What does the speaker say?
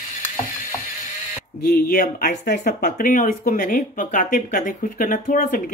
जी ये अब आहिस्ता आहिस्ता पक रहे हैं और इसको मैंने पकाते पकाते खुश करना, थोड़ा सा बीच।